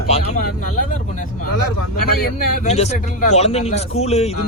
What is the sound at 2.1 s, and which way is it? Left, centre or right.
Speech, left.